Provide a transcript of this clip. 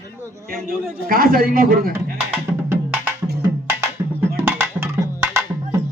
காசு அதிகமா கொடுங்க.